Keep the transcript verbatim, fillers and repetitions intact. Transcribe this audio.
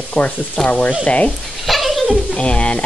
Of course, it's Star Wars Day. And